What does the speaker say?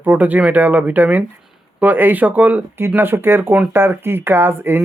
প্রোটোজিম, এটা হলো ভিটামিন। তো এই সকল কীটনাশকের কোনটার কি কাজ এই।